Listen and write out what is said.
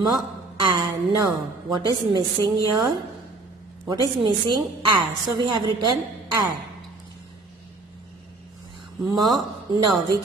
M, A, N. What is missing here? What is missing? A. So we have written A. M, N. We